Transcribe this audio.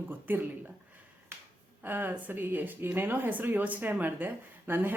ಗೊತ್ತಿರಲಿಲ್ಲ. ಸರಿ, ಏನೇನೋ ಹೆಸರು ಯೋಚನೆ ಮಾಡಿದೆ. ನನ್ನ.